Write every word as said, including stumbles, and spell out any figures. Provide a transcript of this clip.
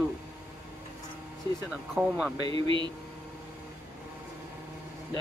She's in a coma, baby.